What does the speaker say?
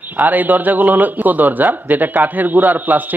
আর এই দরজাগুলো হলো ইকো দরজা, যেটা কাঠের গুঁড়া আর প্লাস্টিক।